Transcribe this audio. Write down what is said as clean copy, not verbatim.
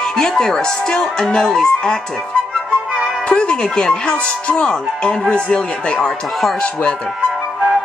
Yet there are still anoles active, proving again how strong and resilient they are to harsh weather.